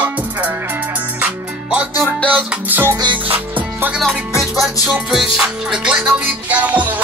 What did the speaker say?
Walk through the desert, 2 X. Fucking on these bitch by the 2-piece. Neglect on these, got 'em on the